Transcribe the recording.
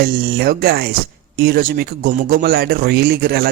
hello guys, ఈరోజు మీకు గుమగుమలాడే రొయ్యలు ఇగురు ఎలా